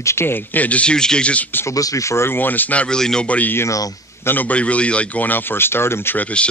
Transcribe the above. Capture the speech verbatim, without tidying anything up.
Gig. Yeah, just huge gigs. It's, it's publicity for everyone. It's not really nobody, you know, not nobody really like going out for a stardom trip. It's